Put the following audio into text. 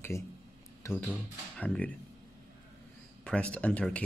Okay, total 100. Press the enter key.